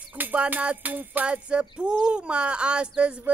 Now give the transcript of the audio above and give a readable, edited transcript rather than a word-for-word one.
Cu banatul în față, Puma, astăzi vă